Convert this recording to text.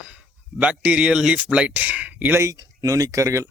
Bacterial leaf flight, இலை நுனிக்கருகல்.